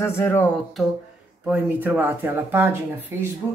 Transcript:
08. Poi mi trovate alla pagina Facebook.